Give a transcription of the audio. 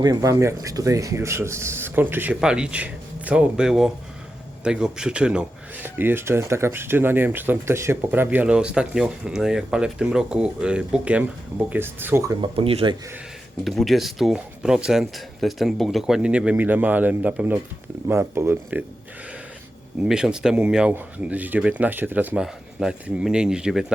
Powiem Wam, jak tutaj już skończy się palić, co było tego przyczyną. I jeszcze taka przyczyna, nie wiem, czy tam też się poprawi, ale ostatnio jak palę w tym roku bukiem, buk jest suchy, ma poniżej 20%, to jest ten buk, dokładnie nie wiem ile ma, ale na pewno ma, miesiąc temu miał 19, teraz ma nawet mniej niż 19.